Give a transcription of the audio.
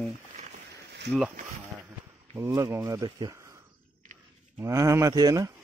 ल बल्ल घोङ्गा देखियो। उहाँ माथि होइन।